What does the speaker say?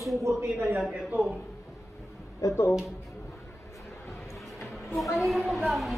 Yung kurtina yan, ito. Ito oh. Kung ano yung gamit.